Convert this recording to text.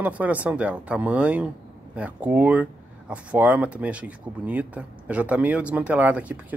A floração dela, o tamanho, né, a cor, a forma também achei que ficou bonita. Ela já tá meio desmantelada aqui porque